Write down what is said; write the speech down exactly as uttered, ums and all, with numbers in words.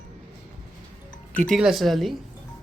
किती ग्लास झाली?